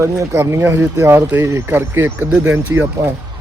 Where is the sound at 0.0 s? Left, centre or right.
Centre.